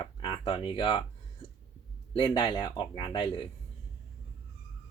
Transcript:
อ่ะตอนนี้ก็ เล่นได้แล้วออกงานได้เลย